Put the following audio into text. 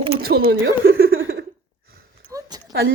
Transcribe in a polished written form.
5,000원이요?